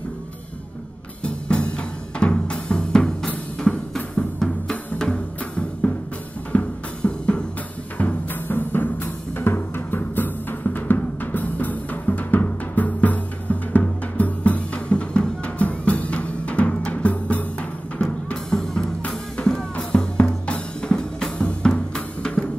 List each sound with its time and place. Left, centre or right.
1.2 s music: left
3.3 s drum kit: left
4.4 s music: centre
8.0 s timpani: left
11.3 s music: left
18.0 s music: centre
19.3 s drum: centre
22.2 s drum kit: centre